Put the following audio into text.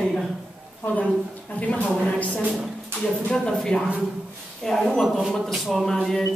Hodan arrimaha wanaagsan iyo fikradda fiican ee ay u wado ummadda Soomaaliyeed.